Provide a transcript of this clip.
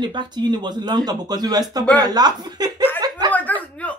Back to uni was longer because we were stopping and laughing. We were just, you know,